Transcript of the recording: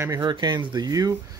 Miami Hurricanes, the U.